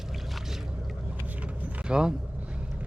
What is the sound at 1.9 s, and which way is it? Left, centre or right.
Speech, right.